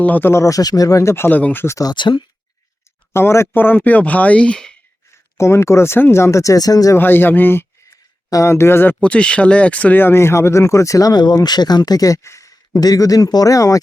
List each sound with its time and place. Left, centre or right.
0.0 s speech: left
0.4 s speech: left
1.1 s speech: left
1.4 s speech: left
3.1 s speech: left
3.5 s speech: left; by 4.7 s centre
5.4 s speech: left
6.9 s speech: left
9.0 s speech: left
10.0 s speech: left